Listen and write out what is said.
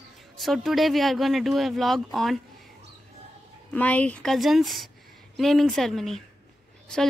So today we are gonna do a vlog on my cousin's naming ceremony. So.